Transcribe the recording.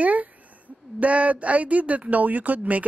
Dad, I didn't know you could make